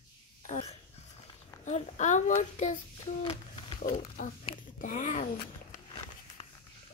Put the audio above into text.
And I want this to go up and down.